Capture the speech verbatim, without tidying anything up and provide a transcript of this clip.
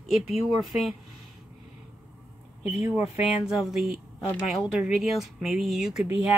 If you were fan, if you were fans of the of my older videos, maybe you could be happy.